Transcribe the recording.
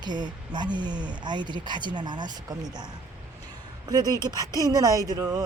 이렇게 많이 아이들이 가지는 않았을 겁니다. 그래도 이렇게 밭에 있는 아이들은.